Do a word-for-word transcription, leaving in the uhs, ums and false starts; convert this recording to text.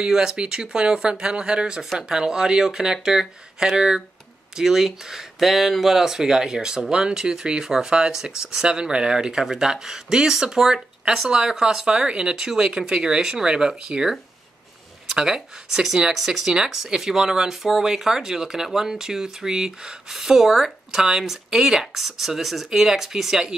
U S B two point oh front panel headers or front panel audio connector header dealy. Then what else we got here? So one, two, three, four, five, six, seven. Right, I already covered that. These support S L I or Crossfire in a two-way configuration right about here. Okay, sixteen X, sixteen X. If you want to run four-way cards, you're looking at one, two, three, four times eight X. So this is eight X P C I E.